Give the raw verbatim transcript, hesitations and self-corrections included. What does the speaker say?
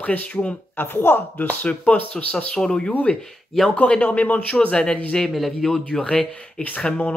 impressions à froid de ce post Sassuolo Juve. Il y a encore énormément de choses à analyser, mais la vidéo durerait extrêmement longtemps.